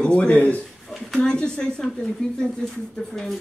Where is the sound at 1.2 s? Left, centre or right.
Centre.